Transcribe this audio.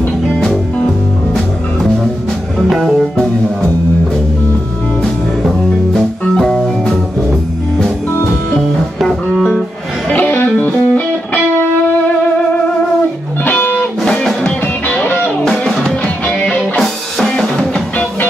(no speech)